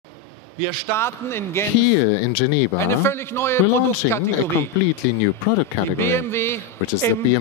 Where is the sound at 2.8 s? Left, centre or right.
Left.